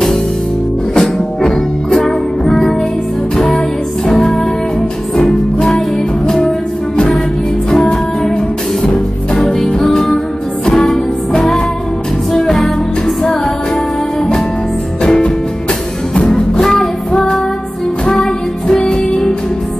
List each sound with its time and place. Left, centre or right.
0.9 s music: centre
6.2 s music: centre
9.8 s music: centre
15.0 s music: centre
16.5 s music: centre